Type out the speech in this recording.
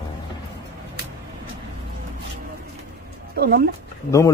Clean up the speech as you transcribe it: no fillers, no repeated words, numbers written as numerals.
또 넘나? 너무.